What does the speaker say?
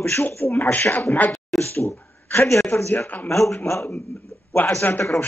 باش يوقفوا مع الشعب ومع الدستور. خلي الفرز يقع، ما هو وعسى تكرهوا.